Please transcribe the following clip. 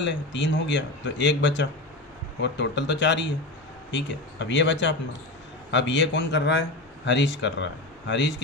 है, 3 हो गया तो एक बचा, और टोटल तो 4 ही है, ठीक है। अब ये बचा अपना। अब ये कौन कर रहा है, हरीश कर रहा है। हरीश।